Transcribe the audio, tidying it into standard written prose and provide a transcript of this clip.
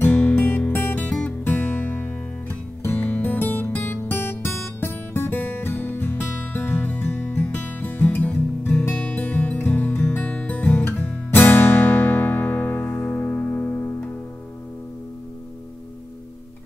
(no speech)